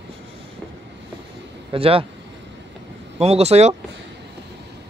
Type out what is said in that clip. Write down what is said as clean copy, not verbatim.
가자. 뭐 먹었어요?